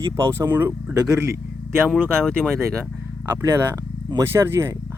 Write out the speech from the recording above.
जी पावसामुळं डगरली त्यामुळं काय होते माहीत आहे का, आपल्याला मशार जी आहे.